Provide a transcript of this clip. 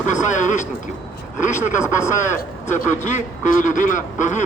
Спасає грішників. Грішника спасає це тоді, коли людина повірить.